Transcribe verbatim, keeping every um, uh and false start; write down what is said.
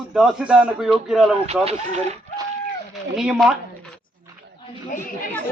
దాసిదానకు యోగ్యురాలవు కాదు సుందరి. నీ మా.